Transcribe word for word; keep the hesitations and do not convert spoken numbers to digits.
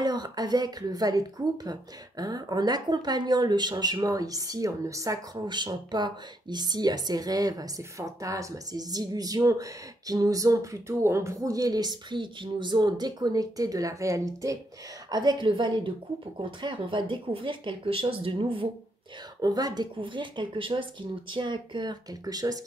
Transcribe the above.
Alors avec le valet de coupe, hein, en accompagnant le changement ici, en ne s'accrochant pas ici à ses rêves, à ses fantasmes, à ses illusions qui nous ont plutôt embrouillé l'esprit, qui nous ont déconnectés de la réalité, avec le valet de coupe, au contraire, on va découvrir quelque chose de nouveau. On va découvrir quelque chose qui nous tient à cœur, quelque chose